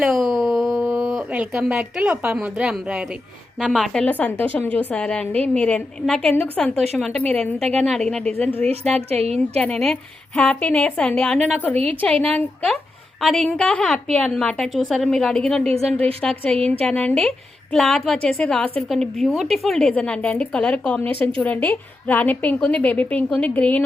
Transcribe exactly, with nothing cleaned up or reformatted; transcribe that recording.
Hello, welcome back to Lopamudra Embroidery. నా మాటల్లో సంతోషం చూసారా అండి? మీరు నాకు ఎందుకు సంతోషం అంటే, మీరు ఎంతగానో అడిగిన డిజైన్ రీస్టాక్ చేయించాననే హ్యాపీనెస్ అండి. అండ్ నాకు రీచ్ అయినాక అది ఇంకా హ్యాపీ అనమాట. చూసారా, మీరు అడిగిన డిజైన్ రీస్టాక్ చేయించానండి. క్లాత్ వచ్చేసి రా సిల్క్ అండి. బ్యూటిఫుల్ డిజైన్ అండి. అండి కలర్ కాంబినేషన్ చూడండి, రాణి పింక్ ఉంది, బేబీ పింక్ ఉంది, గ్రీన్.